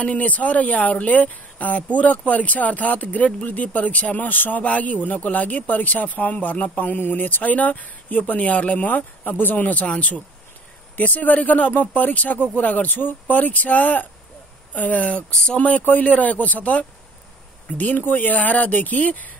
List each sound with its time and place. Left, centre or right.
0.0 s speech: left
9.8 s speech: left
15.3 s speech: centre
15.8 s speech: left